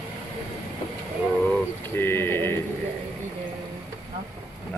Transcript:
Okey.